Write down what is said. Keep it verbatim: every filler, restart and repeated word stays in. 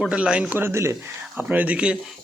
Line করে দিলে আপনার এদিকে।